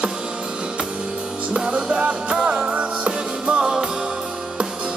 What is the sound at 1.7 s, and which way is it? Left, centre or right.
Music, right.